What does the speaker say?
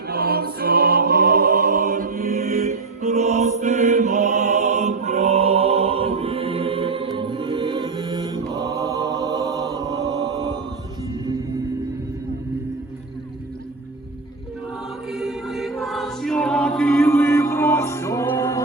Нам сьогодні, прости нам провини наші. Як і ми прощаємо.